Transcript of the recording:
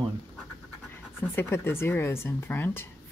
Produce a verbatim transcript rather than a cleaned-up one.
Since they put the zeros in front.